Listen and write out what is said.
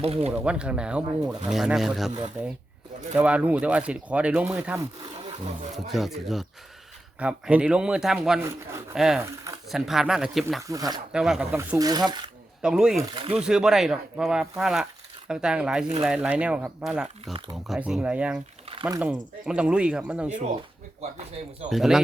บ่ฮู้ดอกวันข้างหน้าเฮาบ่ฮู้ดอกครับ แม่น อนาคต แม่นครับ เป็นแบบใดแต่ว่ารู้แต่ว่าสิขอได้ลงมือทำ สุดยอดสุดยอด ครับให้ได้ลงมือทำก่อนเออสันพลาดมากก็เจ็บหนักอยู่ครับ แต่ว่าก็ต้องสู้ครับ ต้องลุยอยู่ซื้อบ่ได้ดอกเพราะว่าภาระต่างๆหลายสิ่งหลายหลายแนวครับภาระ ครับผมครับผม หลายสิ่งหลายอย่างมันต้องลุยครับ มันต้องสู้ เป็นกำลัง